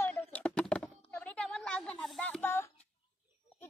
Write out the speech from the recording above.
তারপরে এটা আমার লাগবে না।